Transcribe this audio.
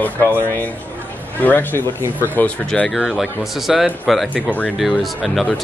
Little coloring. We were actually looking for clothes for Jagger, like Melissa said, but I think what we're going to do is another